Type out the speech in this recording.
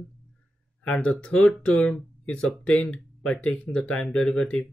And the third term is obtained by taking the time derivative.